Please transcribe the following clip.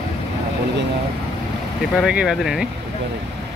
පොලිසියෙන් ආවා. ටිපර් එකේ වැදුනේ නේ? ටිපර් එකේ.